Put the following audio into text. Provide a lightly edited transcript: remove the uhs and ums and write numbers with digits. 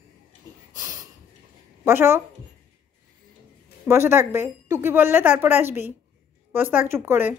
বসো, বসে থাকবে। টুকি বললে তারপর আসবি, বসে থাক চুপ করে।